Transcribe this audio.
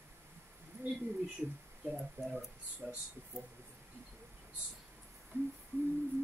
Maybe we should get our bearings first before moving deeper into the city.